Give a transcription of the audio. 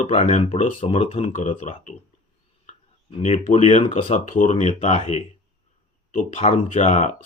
प्राण्यांपुढं समर्थन करत राहतो. नेपोलियन कसा थोर नेता आहे, तो फार्मच्या.